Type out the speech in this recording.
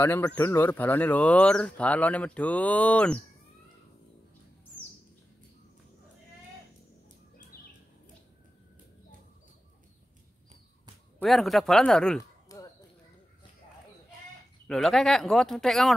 Balone medun lur, balone lur, balone medun. Kuwi arep gedhak balon ta, Rul? Lho, lha kayak nggo tuthik ngono.